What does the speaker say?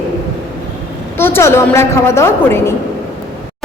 তো চলো আমরা খাওয়া দাওয়া করে নিই।